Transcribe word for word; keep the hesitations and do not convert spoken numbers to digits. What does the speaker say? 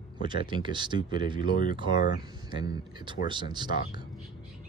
which I think is stupid if you lower your car and it's worse than stock.